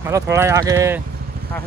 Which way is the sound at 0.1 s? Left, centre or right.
Centre.